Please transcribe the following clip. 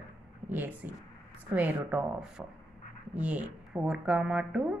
AC. Square root of A 4 comma 2.